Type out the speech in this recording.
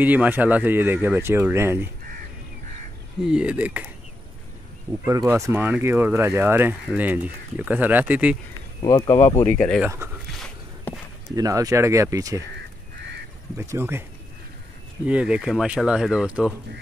जी माशाल्लाह से ये देखे बच्चे उड़ रहे हैं जी। ये देखे ऊपर को आसमान की ओर ज़रा जा रहे हैं। लें जी, जो कसर रहती थी वो कवा पूरी करेगा। जनाब चढ़ गया पीछे बच्चों के। ये देखे माशाल्लाह से दोस्तों।